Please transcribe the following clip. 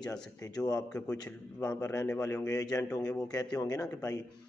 जा सकते। जो आपके कुछ वहाँ पर रहने वाले होंगे, एजेंट होंगे, वो कहते होंगे ना कि भाई।